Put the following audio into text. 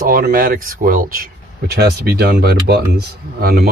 Automatic squelch, which has to be done by the buttons on the